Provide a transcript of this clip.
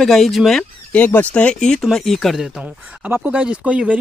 Guys मैं एक बचता है ई, तो मैं ई कर देता हूँ। अब आपको गाइज इसको ये वेरी।